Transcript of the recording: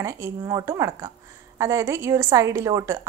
അങ്ങനെ ഇങ്ങോട്ട് മടക്കാം. അതായത് ഈ ഒരു സൈഡിലോട്ട്.